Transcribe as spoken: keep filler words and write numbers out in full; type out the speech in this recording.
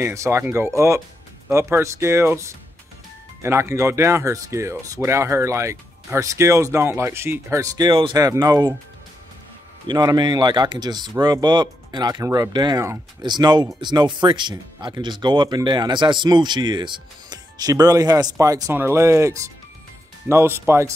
So I can go up, up her scales, and I can go down her scales without her, like, her scales don't, like, she, her scales have no, you know what I mean? Like, I can just rub up and I can rub down. It's no, it's no friction. I can just go up and down. That's how smooth she is. She barely has spikes on her legs. No spikes.